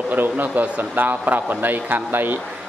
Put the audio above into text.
រូបនោះក៏សន្តោប្រពណីខន្តី។